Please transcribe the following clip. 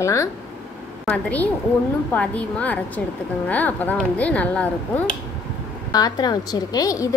மாதிரி ஒன்றும் பாதியமாக அரைச்சி எடுத்துக்கோங்க, அப்போ தான் வந்து நல்லாயிருக்கும். பாத்திரம் வச்சுருக்கேன். இது.